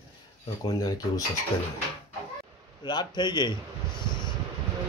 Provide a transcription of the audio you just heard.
હવે કોણ જાણે કેવું સસ્પેન્ડ હોય. રાત થઈ ગઈ.